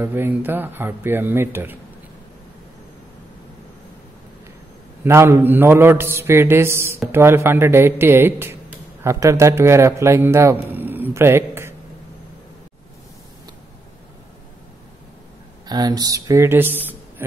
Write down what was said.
Observing the RPM meter. Now no load speed is 1288. After that we are applying the brake and speed is